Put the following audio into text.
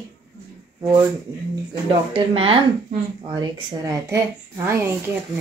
वो doctor ma'am और एक सर आए थे, हाँ यहीं के अपने।